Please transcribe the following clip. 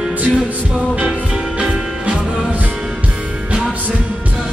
To expose all those popsicle.